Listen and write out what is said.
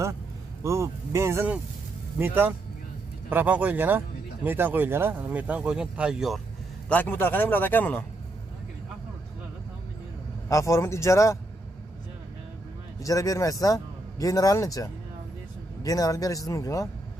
Bu benzin, metan, propan qo'yilgan, ha? Metan qo'yilgan, ha? Metan qo'yilgan, tayyor. Dokumentlar qanday bo'ladi aka buni? Оформить ijara? Ijara bermaysiz, ha? Generalnichi? General berishingiz mumkin, ha?